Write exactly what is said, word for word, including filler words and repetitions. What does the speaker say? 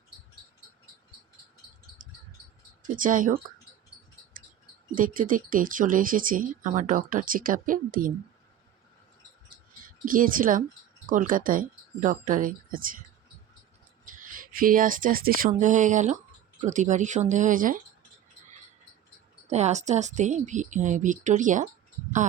তো যাই হোক, দেখতে দেখতে চলে এসেছে আমার ডক্টর চেক আপের দিন। গিয়েছিলাম কলকাতায় ডক্টরের কাছে। ফিরে আসতে আসতে সন্ধে হয়ে গেল, প্রতিবারই সন্ধে হয়ে যায়। তাই আস্তে আস্তে ভিক্টোরিয়া।